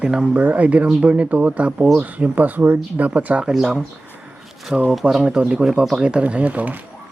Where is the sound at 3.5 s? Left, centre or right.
Centre.